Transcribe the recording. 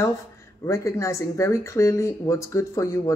Recognizing very clearly what's good for you,